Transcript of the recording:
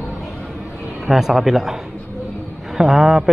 Kaya sa kabila.